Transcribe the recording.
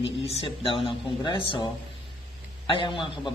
Iniisip daw ng Kongreso ay ang mga kababayan.